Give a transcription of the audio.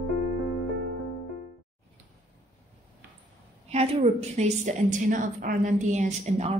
How to replace the antenna of R9DS and R.